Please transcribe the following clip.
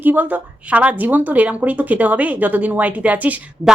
কি বলতো, সারা জীবন তোর এরম করেই তো খেতে হবে যতদিন ওয়াইটিতে আছিস।